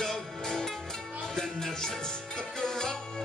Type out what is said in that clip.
Then the ships took her up.